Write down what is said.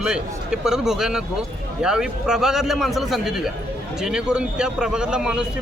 ते परत भोगायला नको. यावेळी प्रभागातल्या माणसाला संधी देऊया, जेणेकरून त्या प्रभागातला माणूस ते.